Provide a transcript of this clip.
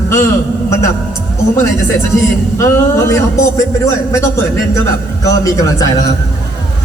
เออ มันแบบ โอ้เมื่อไหร่จะเสร็จสักที เออ เรามี Oppo Flip ไปด้วย ไม่ต้องเปิดเล่นก็แบบก็มีกำลังใจแล้วครับ